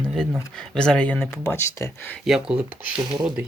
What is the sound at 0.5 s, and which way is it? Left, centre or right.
Speech, centre.